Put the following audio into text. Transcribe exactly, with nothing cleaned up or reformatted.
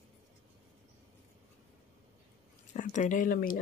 Dạ, tới đây là mình đã.